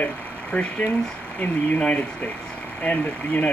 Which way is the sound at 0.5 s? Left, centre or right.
Left.